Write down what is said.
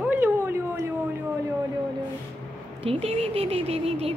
Olha, olha, olha, olha, olha, olha, olha.